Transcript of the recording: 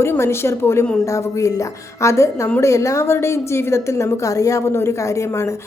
ഒരു മനുഷ്യർ പോലും ഉണ്ടാവുകയില്ല. അത് നമ്മുടെ എല്ലാവരുടെയും ജീവിതത്തിൽ നമുക്കറിയാവുന്ന ഒരു കാര്യമാണ്.